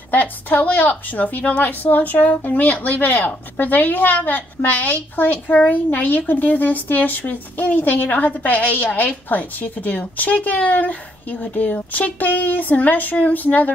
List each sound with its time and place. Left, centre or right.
0.1 s speech: left